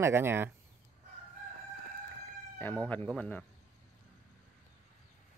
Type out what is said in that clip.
Nè cả nhà. Mô hình của mình nè.